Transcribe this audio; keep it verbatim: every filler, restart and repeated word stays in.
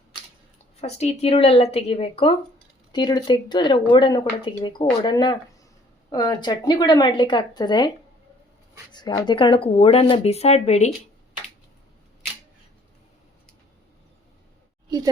First ಈ ತಿರುಳೆಲ್ಲ ತೆಗಿಬೇಕು. ತಿರುಳು ತೆಗೆದು ಅದರ ಓಡನ್ನು ಕೂಡ ತೆಗಿಬೇಕು. ಓಡನ್ನು ಚಟ್ನಿ ಕೂಡ ಮಾಡಲಿಕ್ಕಾಗ್ತದೆ. ಸೊ ಯಾವುದೇ ಕಾರಣಕ್ಕೂ ಓಡನ್ನು ಬಿಸಾಡಬೇಡಿ. ಈ ಥರ.